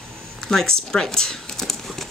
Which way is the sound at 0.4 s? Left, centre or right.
Centre.